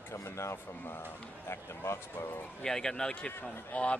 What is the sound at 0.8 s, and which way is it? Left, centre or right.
Speech, left.